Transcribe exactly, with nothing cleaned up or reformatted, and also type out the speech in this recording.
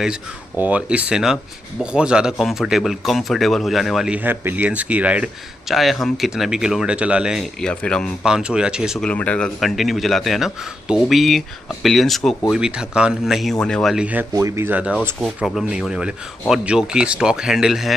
और इससे ना बहुत ज़्यादा कंफर्टेबल कंफर्टेबल हो जाने वाली है पिलियंस की राइड। चाहे हम कितना भी किलोमीटर चला लें या फिर हम पाँच सौ या छह सौ किलोमीटर का कंटिन्यू भी चलाते हैं ना, तो भी पिलियंस को कोई भी थकान नहीं होने वाली है, कोई भी ज़्यादा उसको प्रॉब्लम नहीं होने वाली। और जो कि स्टॉक हैंडल है।